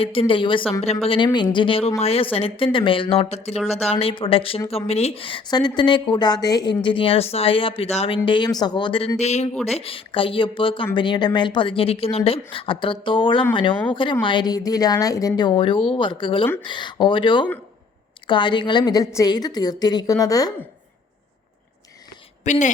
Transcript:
ത്തിന്റെ യുവ സംരംഭകനും എഞ്ചിനീയറുമായ സനിത്തിന്റെ മേൽനോട്ടത്തിലുള്ളതാണ് ഈ പ്രൊഡക്ഷൻ കമ്പനി. സനിത്തിനെ കൂടാതെ എഞ്ചിനീയേഴ്സായ പിതാവിന്റെയും സഹോദരന്റെയും കൂടെ കയ്യൊപ്പ് കമ്പനിയുടെ മേൽ പതിഞ്ഞിരിക്കുന്നുണ്ട്. അത്രത്തോളം മനോഹരമായ രീതിയിലാണ് ഇതിന്റെ ഓരോ വർക്കുകളും ഓരോ കാര്യങ്ങളും ഇതിൽ ചെയ്ത് തീർത്തിരിക്കുന്നത്. പിന്നെ.